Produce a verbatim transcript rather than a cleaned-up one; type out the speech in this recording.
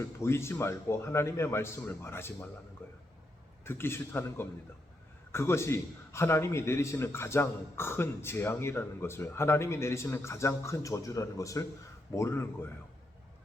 보이지 말고 하나님의 말씀을 말하지 말라는 거예요. 듣기 싫다는 겁니다. 그것이 하나님이 내리시는 가장 큰 재앙이라는 것을, 하나님이 내리시는 가장 큰 저주라는 것을 모르는 거예요.